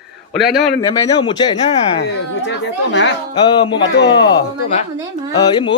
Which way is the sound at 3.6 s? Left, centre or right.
Centre.